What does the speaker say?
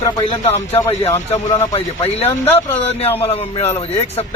पहिल्यांदा आमच्या पाहिजे, आमच्या मुलांना पाहिजे. पहिल्यांदा प्राधान्य आम्हाला मिळालं पाहिजे. 1 सप्टेंबर.